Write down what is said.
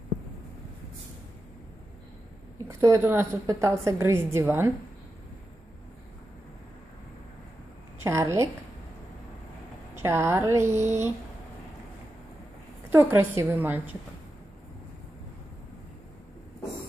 И кто это у нас тут пытался грызть диван? Чарлик? Чарли. Кто красивый мальчик?